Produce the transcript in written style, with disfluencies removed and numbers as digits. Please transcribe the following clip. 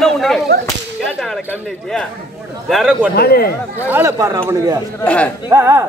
கேட்டாங்களே கம்யூனிட்டியா வேற கோட்டை ஆளை பாடுற அவனுக்கு.